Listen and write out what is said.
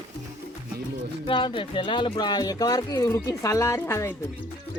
నీళ్ళు అంటే తెల్లాలి ఇప్పుడు ఎక్క వరకు ఉరికి చల్లారి అది అవుతుంది.